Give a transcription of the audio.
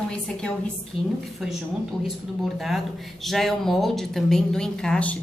Então, esse aqui é o risquinho que foi junto, o risco do bordado, já é o molde também do encaixe.